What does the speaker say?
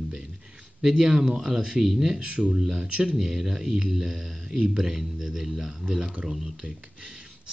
Bene. Vediamo alla fine sulla cerniera il brand della Chronotech.